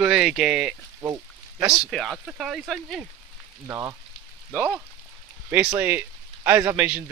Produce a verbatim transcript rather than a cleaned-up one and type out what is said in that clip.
Going to get, well, this... You love to advertise, aren't you? Nah. No? Basically, as I've mentioned.